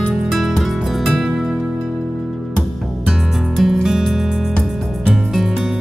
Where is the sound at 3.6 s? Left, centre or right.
Centre.